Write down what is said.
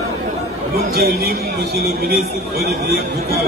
Mun cee lim monsieur le ministre Olivier Boucal.